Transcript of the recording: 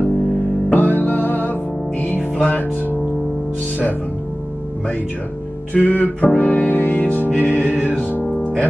I love E flat 7 major to praise his F.